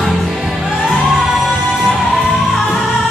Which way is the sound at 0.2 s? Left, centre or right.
Centre.